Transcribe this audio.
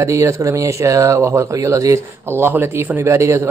يرزق من يشاء وهو القوي العزيز. الله لطيف بعباده.